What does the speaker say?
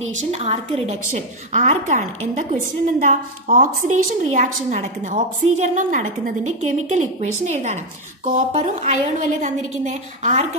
ആർക്ക് reduction ആർക്കാണ്? എന്താ question? എന്താ? ഓക്സിഡേഷൻ റിയാക്ഷൻ നടക്കുന്ന, ഓക്സീകരണം നടക്കുന്നതിന്റെ കെമിക്കൽ ഇക്വേഷൻ എഴുതാണ്. കോപ്പറും അയേണും അല്ലേ തന്നിരിക്കുന്നത്? ആർക്ക്?